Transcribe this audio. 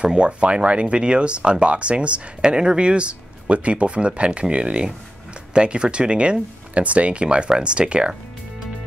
For more fine writing videos, unboxings, and interviews with people from the pen community. Thank you for tuning in, and stay inky, my friends. Take care.